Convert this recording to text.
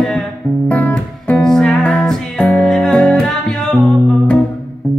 Yeah. Signed, sealed, delivered, I'm yours.